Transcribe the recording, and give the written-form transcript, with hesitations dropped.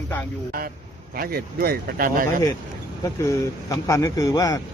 ต่างๆอยู่ สาเหตุด้วยประการใดครับ สาเหตุก็คือสำคัญก็คือว่า